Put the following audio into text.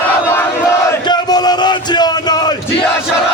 কে বলে রে জিয়া নাই?